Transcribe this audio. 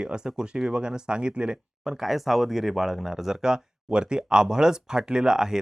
असं कृषी विभागानं सांगितलेलं आहे. पण काय सावधगिरी बाळगणार, जर का वरती आभाळच फाटलेलं आहे.